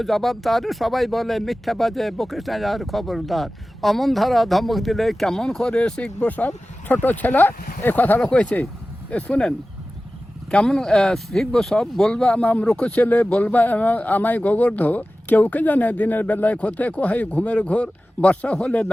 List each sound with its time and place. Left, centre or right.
0.0 s speech: centre; by 8.2 s left
8.2 s speech: centre